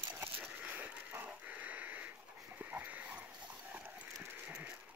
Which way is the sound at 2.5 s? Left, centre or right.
Right.